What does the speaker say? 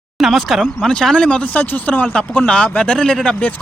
నమస్కారం. మన ఛానల్ని మొదటిసారి చూస్తున్న వాళ్ళు తప్పకుండా weather related updates.